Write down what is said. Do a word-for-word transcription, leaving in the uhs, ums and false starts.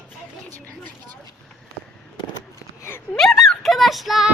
Merhaba arkadaşlar.